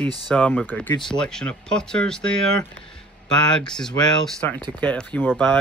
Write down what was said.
Some, we've got a good selection of putters there, bags as well, starting to get a few more bags.